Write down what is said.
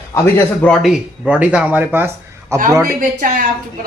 अभी जैसे ब्रॉडी था हमारे पास, अब ब्रॉडी बेचा है आप।